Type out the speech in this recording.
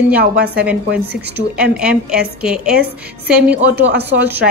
ꯌꯥꯎꯕ 7.62 mm SKS semi auto assault.